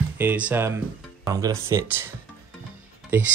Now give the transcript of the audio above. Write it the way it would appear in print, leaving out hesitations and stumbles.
is I'm going to fit this.